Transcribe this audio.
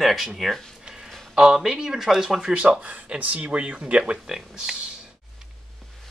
Action here. Maybe even try this one for yourself and see where you can get with things.